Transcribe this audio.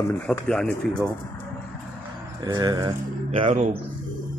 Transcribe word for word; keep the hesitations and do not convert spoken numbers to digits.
بنحط يعني فيه آه عروق.